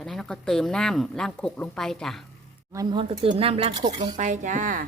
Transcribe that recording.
จากนั้นเราก็เติมน้ำล้างครกลงไปจ้ะ งั้นพรก็เติมน้ำล้างครกลงไปจ้า